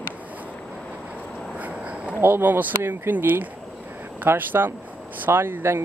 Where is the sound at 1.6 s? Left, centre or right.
Right.